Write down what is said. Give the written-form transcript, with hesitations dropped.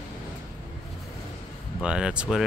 But that's what